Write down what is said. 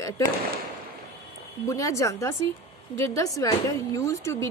Sweater بنیا جاندا سی؟ Did the sweater used to be